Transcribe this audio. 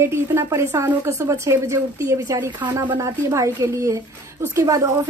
बेटी इतना परेशान होकर सुबह 6 बजे उठती है बेचारी, खाना बनाती है भाई के लिए, उसके बाद ऑफिस।